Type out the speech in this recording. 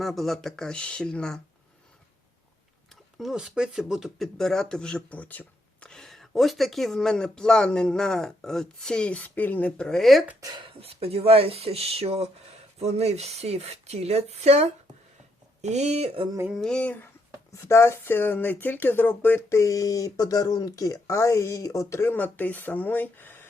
Була така щільна. Ну, спиці буду підбирати вже потім. Ось такі в мене плани на цей спільний проєкт. Сподіваюся, що вони всі втіляться, і мені вдасться не тільки зробити подарунки, а й отримати самой.